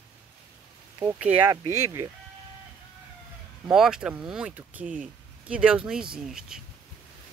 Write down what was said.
Porque a Bíblia mostra muito que Deus não existe.